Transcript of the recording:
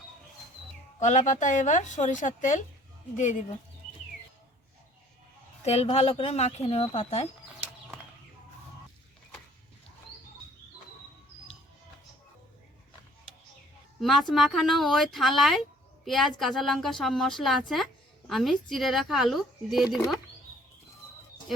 কলা পাতা এবার সরিষার তেল দিয়ে দিব। তেল ভালো করে মাখিয়ে নেব পাতায়। মাছ মাখানো ওই থালায় পেঁয়াজ, কাঁচা লঙ্কা সব মশলা আছে। আমি চিড়ে রাখা আলু দিয়ে দিব।